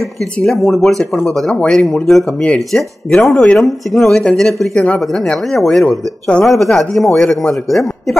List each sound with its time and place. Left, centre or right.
0.2 s speech: centre
4.7 s speech: left
5.0 s speech: centre
5.9 s speech: centre
6.4 s speech: centre